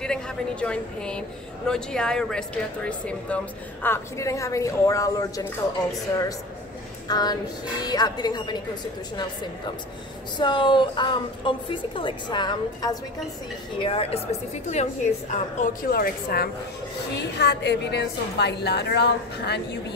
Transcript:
Didn't have any joint pain, no GI or respiratory symptoms. He didn't have any oral or genital ulcers, and he didn't have any constitutional symptoms. So on physical exam, as we can see here, specifically on his ocular exam, he had evidence of bilateral pan-uveitis.